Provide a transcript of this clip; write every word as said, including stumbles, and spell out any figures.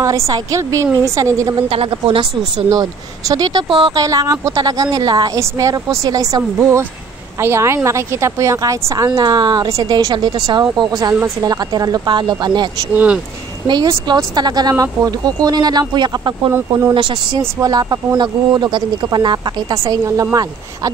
Recycle bin, minsan hindi naman talaga po nasusunod. So dito po, kailangan po talaga nila is meron po sila isang booth. Ayan, makikita po yan kahit saan na residential dito sa Hong Kong, kung saan man sila nakatira, lupalop, anech. Mm. May used clothes talaga naman po. Kukunin na lang po yan kapag punong-puno na siya since wala pa po naguhulog at hindi ko pa napakita sa inyo naman. At